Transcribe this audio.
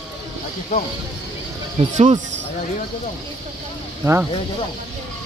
Aquí son. Jesús. Allá arriba, Ah.